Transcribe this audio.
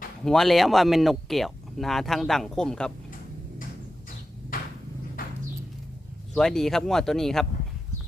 หัวแหลมว่าเป็นนกแก้วหนาทางดังคมครับ สวยดีครับงวดตัวนี้ครับ